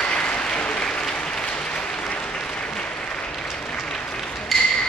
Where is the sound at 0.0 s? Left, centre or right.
Left.